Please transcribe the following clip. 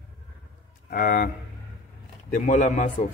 The molar mass of